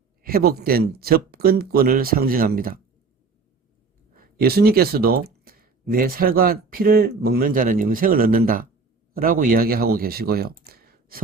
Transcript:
회복된 접근권을 상징합니다. 예수님께서도 내 살과 피를 먹는 자는 영생을 얻는다 라고 이야기하고 계시고요.